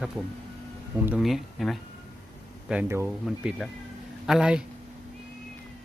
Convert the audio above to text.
ครับผม มุมตรงนี้เห็นไหม แต่เดี๋ยวมันปิดแล้ว อะไร